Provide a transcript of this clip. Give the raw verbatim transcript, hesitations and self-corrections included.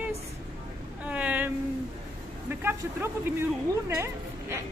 Ε, με κάποιο τρόπο δημιουργούν.